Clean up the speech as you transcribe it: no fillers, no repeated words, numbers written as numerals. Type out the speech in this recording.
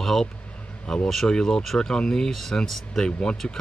Help. I will show you a little trick on these since they want to.